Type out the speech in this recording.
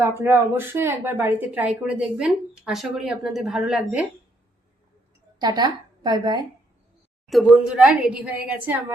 আপনারা অবশ্যই একবার বাড়িতে ট্রাই করে দেখবেন, আশা করি আপনাদের ভালো লাগবে। Tata, bye bye. তো বন্ধুরা, রেডি হয়ে গেছে আমার।